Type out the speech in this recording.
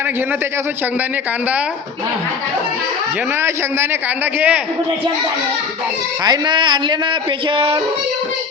घे ना त्याच्यासोबत शेंगदाणे, कांदा घे ना, शेंगदाणे कांदा घे. कुठे शेंगदाणे? आहे ना, आणले ना स्पेशल.